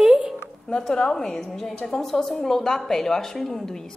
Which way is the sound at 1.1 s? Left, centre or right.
Centre.